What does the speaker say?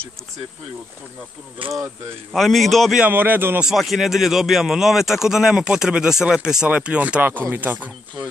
Pocepaju od tog napornog rada i Ali mi ih dobijamo redovno, svake nedelje dobijamo nove, tako da nema potrebe da se lepe sa lepljivom trakom i tako. Mislim, to je.